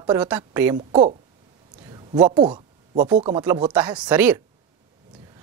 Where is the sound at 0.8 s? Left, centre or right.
Right.